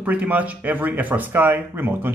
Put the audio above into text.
Pretty much every FrSky remote control.